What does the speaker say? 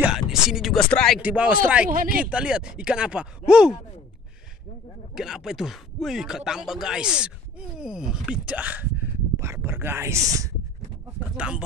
Ya, di sini juga strike, di bawah strike. Kita lihat ikan apa. Wuh. Ikan apa itu? Wih, katamba guys. Picah. Barbar guys. Katamba.